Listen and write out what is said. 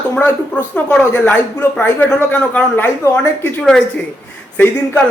তোমরা একটু প্রশ্ন করো যে লাইভগুলো প্রাইভেট হলো কেন, কারণ লাইভে অনেক কিছু রয়েছে। সেই দিনকার।